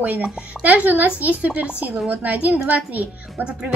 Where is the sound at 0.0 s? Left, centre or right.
Right.